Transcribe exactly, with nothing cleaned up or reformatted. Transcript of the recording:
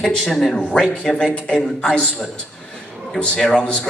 Kitchen in Reykjavik in Iceland. You'll see her on the screen.